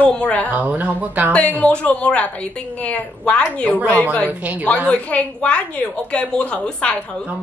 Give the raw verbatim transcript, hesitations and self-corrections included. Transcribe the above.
Mura. Ừ, nó không có công. Tiên mua Shu Uemura tại vì Tiên nghe quá nhiều Đúng rồi, mọi người khen mọi người khen quá nhiều. Ok, mua thử, xài thử. Không.